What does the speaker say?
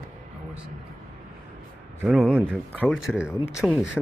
하고 있습니다. 저는 가을철에 엄청.